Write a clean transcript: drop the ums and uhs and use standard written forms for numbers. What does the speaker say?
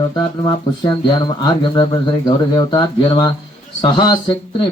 దేవతాభ్యో నమః. పుష్యం ధ్యానం ఆర్ఘ్యం శ్రీ గౌరీ దేవతాభ్యో నమః. సహాశక్తిని.